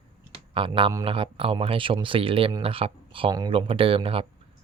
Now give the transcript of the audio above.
นำนะครับ เอามาให้ชม4เล่มนะครับ ของหลวงพ่อเดิมนะครับ